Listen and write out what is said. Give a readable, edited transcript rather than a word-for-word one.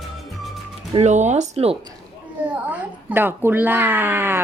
Rose ลูก ดอกกุหลาบ